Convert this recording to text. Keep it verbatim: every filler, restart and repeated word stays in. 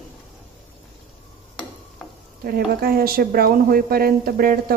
तर हे बघा, हे असे ब्राऊन होईपर्यंत ब्रेड.